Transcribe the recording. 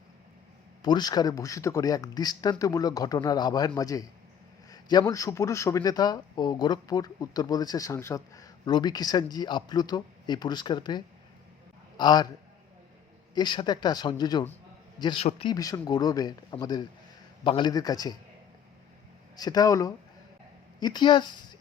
পুরস্কারে ভূষিত করে এক দৃষ্টান্তমূলক ঘটনার আবহের মাঝে যেমন সুপুরুষ অভিনেতা ও গোরখপুর উত্তরপ্রদেশের সাংসদ রবি কিষানজি আপ্লুত এই পুরস্কার পেয়ে, আর এর সাথে একটা সংযোজন যেটা সত্যিই ভীষণ গৌরবের আমাদের বাঙালিদের কাছে, সেটা হলো ইতিহাস।